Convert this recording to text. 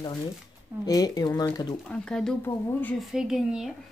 Dernier. Et on a un cadeau. Un cadeau pour vous, je fais gagner.